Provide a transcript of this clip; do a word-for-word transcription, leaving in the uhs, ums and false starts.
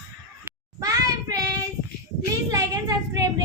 Bye friends, please like and subscribe.